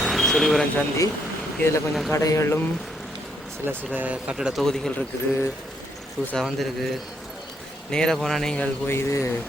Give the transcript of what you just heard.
சுழிபுரம் சந்தி. இதில் கொஞ்சம் கடைகளும் சில சில கட்டட தொகுதிகள் இருக்குது, புதுசாக வந்திருக்கு. நேராக போனால் நீங்கள் போய் இது.